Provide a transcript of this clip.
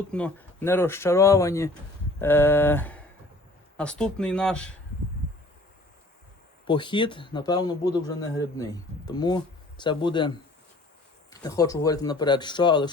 Не розчаровані. Наступний наш похід, напевно, буде вже не грибний. Тому це буде, не хочу говорити наперед що, але.